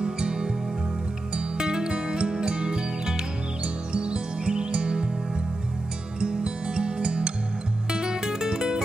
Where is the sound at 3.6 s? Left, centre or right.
Right.